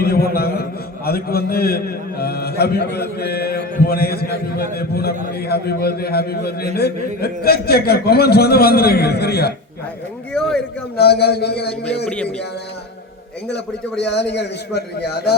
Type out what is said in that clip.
Video போட்டாங்க. அதுக்கு வந்து happy birthday Bhuvanesh, happy birthday Poonakutty, happy birthday, happy birthday எக்கச்சக்க comments வந்து வந்திருக்கு. சரியா? எங்கேயோ இருக்கோம் நாங்கள், நீங்கள் எங்கேயோ இருக்கீங்க. ஆனா எங்களை பிடிச்சபடியாக தான் நீங்கள் விஷ் பண்றீங்க. அதான்.